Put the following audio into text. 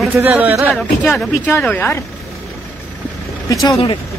पीछे से आ जाओ यार, पीछे आ जाओ, पीछे आ जाओ यार, पीछे आओ थोड़े।